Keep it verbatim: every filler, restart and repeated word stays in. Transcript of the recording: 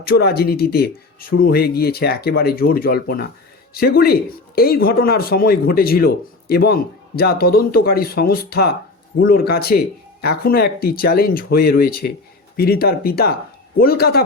রাজনীতিতে শুরু হয়ে গিয়েছে একেবারে জোর জল্পনা। সেগুলি এই ঘটনার সময় ঘটেছিল এবং যা তদন্তকারী সংস্থাগুলোর কাছে এখনও একটি চ্যালেঞ্জ হয়ে রয়েছে। পীড়িতার পিতা কলকাতা।